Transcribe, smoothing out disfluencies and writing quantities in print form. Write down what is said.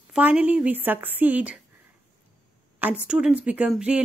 Finally, we succeed and students become really